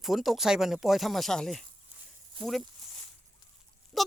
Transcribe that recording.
ฝนตกใส่มันเนี่ยปล่อยธรรมชาติเลย ปูได้